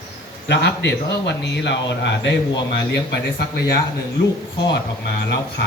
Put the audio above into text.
เราอัปเดตว่าวันนี้เราได้วัวมาเลี้ยงไปได้สักระยะหนึ่งลูกคลอดออกมาเราขาย